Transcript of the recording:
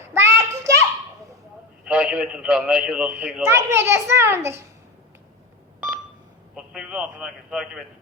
Bayağı kike. Takip ettim tamam. Merkez 38 16. Takip ediyorsun, tamamdır. 38 16 merkez takip ettim.